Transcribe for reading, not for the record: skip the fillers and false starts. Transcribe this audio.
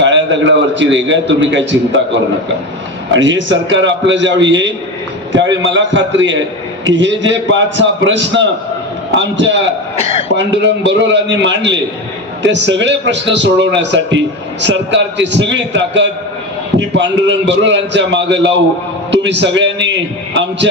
काळ्या दगडावरची रेग आहे, तुम्ही काही चिंता करू नका. आणि हे सरकार आपलं ज्यावेळी येईल त्यावेळी मला खात्री आहे की हे जे 5-6 प्रश्न आमच्या पांडुरंग बरोरांनी मांडले ते सगळे प्रश्न सोडवण्यासाठी सरकारची सगळी ताकद ही पांडुरंग बरोरांच्या मागे लावू. तुम्ही सगळ्यांनी आमच्या.